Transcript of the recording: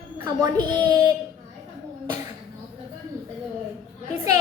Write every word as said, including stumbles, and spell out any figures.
ขบวนที่อีก พิเศ